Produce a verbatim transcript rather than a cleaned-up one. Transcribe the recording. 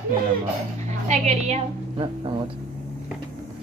Miért nem már? Megöri. Na, nem volt.